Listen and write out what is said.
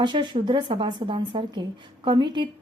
अशा शूद्र सभासदांसारखे कमिटीत.